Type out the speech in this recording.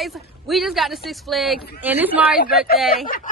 We just got to Six Flags and it's Mari's birthday.